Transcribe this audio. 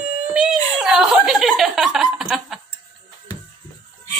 Ming. Oh, iya.